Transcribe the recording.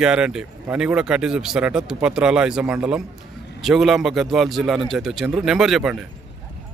Guarantee. పని కూడా కట్టి చూపిస్తారట. తుపత్రాల ఐజ మండలం, జోగులాంబ గద్వాల జిల్లా నుంచి అయితే వచ్చిండ్రు. నెంబర్ చెప్పండి.